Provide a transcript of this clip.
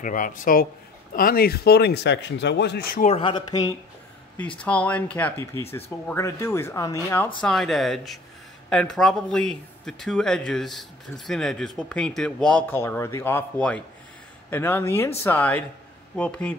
About. So on these floating sections, I wasn't sure how to paint these tall end cappy pieces. What we're going to do is on the outside edge, and probably the two edges, the thin edges, we'll paint it wall color or the off-white. And on the inside, we'll paint